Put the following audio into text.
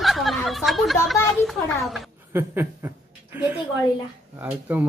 ଛଣା ହବ, ସବୁ ଡବା ଆଜି ଛଣା ହବ, ଯେତେ ଗଳିଲା। ଆଉ ତ।